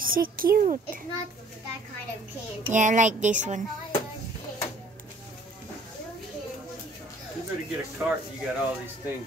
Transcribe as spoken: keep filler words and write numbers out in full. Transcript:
So cute. It's not that kind of candy. Yeah, I like this one. You better get a cart. You got all these things.